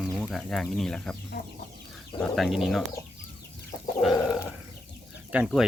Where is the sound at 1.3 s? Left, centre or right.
Left.